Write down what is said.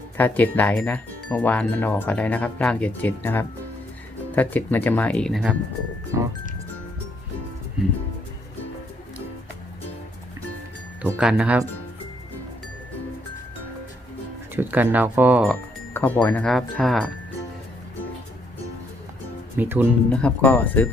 ถ้า7ไหลนะเมื่อวานมันออกอะไรนะครับล่าง77นะครับ ถ้า7มันจะมาอีกนะครับเนาะ ตัวกันนะครับ ชุดกันเราก็เข้าบ่อยนะครับถ้า มีทุนนะครับก็ซื้อ